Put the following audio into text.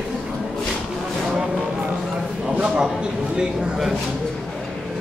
আমরা কাকুকে ধরলেই।